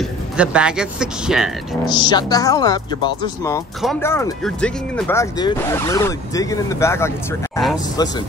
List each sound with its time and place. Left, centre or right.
0.0 s speech: centre
1.9 s speech: centre